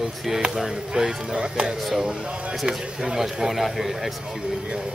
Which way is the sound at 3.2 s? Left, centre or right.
Centre.